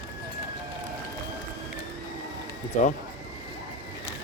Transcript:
I co?